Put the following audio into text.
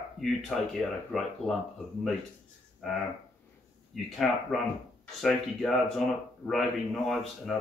You take out a great lump of meat. You can't run safety guards on it, roving knives and